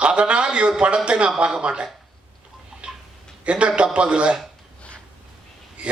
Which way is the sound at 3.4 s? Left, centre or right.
Right.